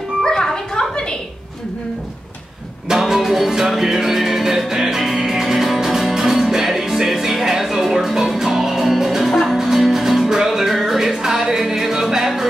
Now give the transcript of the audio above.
We're having company. Mm-hmm. Mama won't stop yelling at Daddy. Daddy says he has a work phone call. Brother is hiding in the bathroom.